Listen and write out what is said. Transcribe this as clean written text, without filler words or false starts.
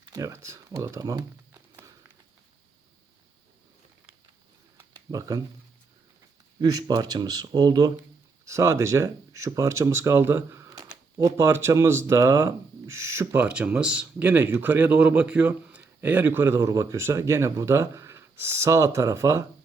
Evet, o da tamam. Bakın 3 parçamız oldu. Sadece şu parçamız kaldı. O parçamız da şu parçamız gene yukarıya doğru bakıyor. Eğer yukarı doğru bakıyorsa gene bu da sağ tarafa.